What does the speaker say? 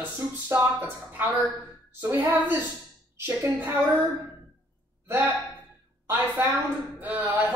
A soup stock that's like a powder. So we have this chicken powder that I found. I